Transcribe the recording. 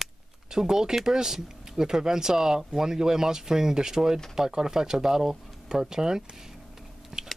Two Goalkeepers. It prevents one UA monster from being destroyed by card effects or battle per turn.